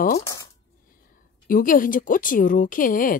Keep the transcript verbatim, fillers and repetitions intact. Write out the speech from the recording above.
요게 이제 꽃이 요렇게.